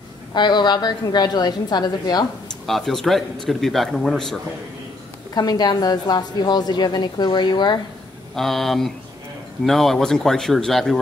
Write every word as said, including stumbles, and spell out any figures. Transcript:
All right, well, Robert, congratulations. How does it feel? Uh, feels great. It's good to be back in the winner's circle. Coming down those last few holes, did you have any clue where you were? Um, no, I wasn't quite sure exactly where.